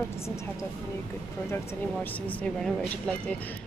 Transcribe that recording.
Doesn't have that many good products anymore since they renovated like the